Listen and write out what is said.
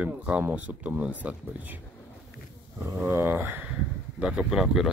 Cam o săptămână de stat pe aici. Dacă până acum era